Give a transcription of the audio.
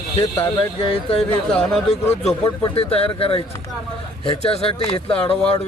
हे ताब्यात घ्यायचं आणि इथं अनधिकृत झोपडपट्टी तयार करायची, ह्याच्यासाठी इथला आडवाड.